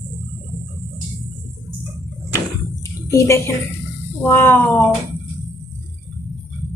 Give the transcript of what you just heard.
এই দেখেন, ওয়াও।